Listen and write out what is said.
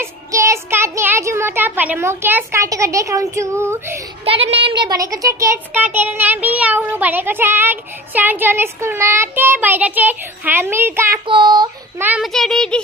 Case काट्ने आज म तपाईँहरूलाई म केस काटेको देखाउँछु। तर म्यामले भनेको छ केस काटेर नामी आउनु भनेको छ सानो स्कुलमा, त्यही भएर चाहिँ हामी गएको। मामा चाहिँ रेडी।